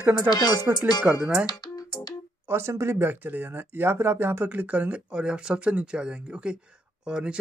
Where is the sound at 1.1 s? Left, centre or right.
Centre.